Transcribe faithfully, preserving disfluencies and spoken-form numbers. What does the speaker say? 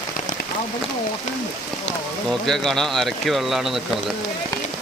നോക്കിയാൽ കാണാം, അരയ്ക്ക് വെള്ളമാണ് നിൽക്കുന്നത്.